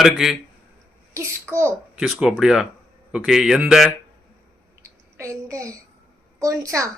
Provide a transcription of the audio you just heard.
யாருக்கு? கிஸ்கோ. கிஸ்கோ, அப்படியா? ஓகே. எந்த? எந்த? कौन सा?